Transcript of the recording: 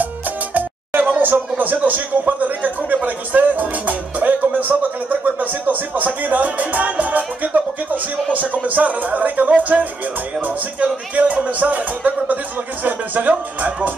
Vamos a complaciendo así con un par de rica cumbia para que usted vaya comenzando a calentar cuerpecito así pasaquina. Poquito a poquito sí vamos a comenzar esta rica noche. Así que lo que quieran comenzar a calentar cuerpecito aquí se la.